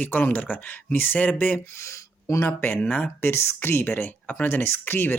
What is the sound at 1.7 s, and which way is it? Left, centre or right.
Speech, left.